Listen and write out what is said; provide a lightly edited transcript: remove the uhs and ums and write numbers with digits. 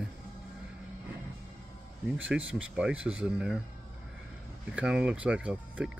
You can see some spices in there. It kind of looks like a thick